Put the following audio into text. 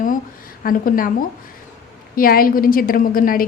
అనుకున్నాము. ఈ ఆయిల్ గురించి ఇద్దరు ముగ్గురిని అడిగి.